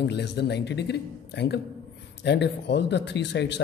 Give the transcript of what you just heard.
Less than 90 degree angle, and if all the three sides